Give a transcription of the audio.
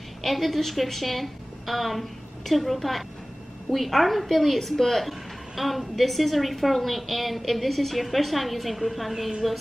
In the description to Groupon. We aren't affiliates, but this is a referral link, and if this is your first time using Groupon, then you will